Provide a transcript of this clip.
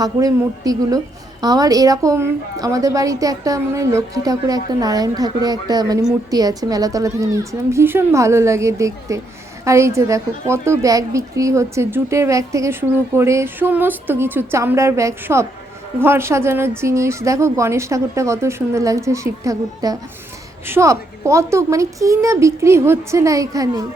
ঠাকুরের মূর্তিগুলো। আবার এরকম আমাদের বাড়িতে একটা মনে হয় লক্ষ্মী ঠাকুরের একটা, নারায়ণ ঠাকুরের একটা মানে মূর্তি আছে, মেলাতলা থেকে নিয়েছিলাম, ভীষণ ভালো লাগে দেখতে। আর এই যে দেখো কত ব্যাগ বিক্রি হচ্ছে, জুটের ব্যাগ থেকে শুরু করে সমস্ত কিছু, চামড়ার ব্যাগ, সব ঘর সাজানোর জিনিস। দেখো গণেশ ঠাকুরটা কত সুন্দর লাগছে, শিব ঠাকুরটা, সব কত মানে কি না বিক্রি হচ্ছে না এখানে।